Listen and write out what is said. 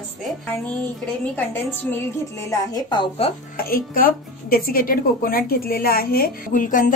असते. आणि इकडे मी कंडेन्स्ड मिल्क घेतलेला आहे पाव cup, 1 cup desiccated coconut घेतलेला आहे, गुलकंद.